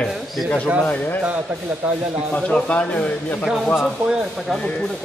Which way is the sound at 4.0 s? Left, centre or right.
Centre.